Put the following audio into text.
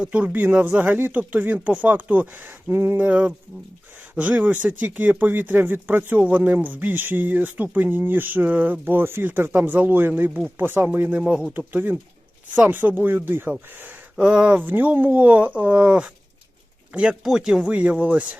Турбіна взагалі, тобто він по факту живився тільки повітрям, відпрацьованим в більшій ступені, ніж, бо фільтр там залоєний був по самий не могу, тобто він сам собою дихав. В ньому, як потім виявилось,